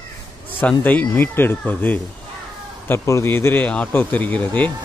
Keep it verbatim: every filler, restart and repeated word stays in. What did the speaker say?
சந்தை மீட்டெடுப்பது. தற்பொழுது எதிரே ஆட்டோ தெரிகிறதே.